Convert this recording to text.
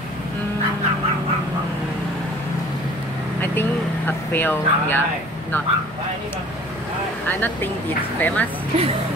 I think a fail, yeah. Not. I not think it's famous.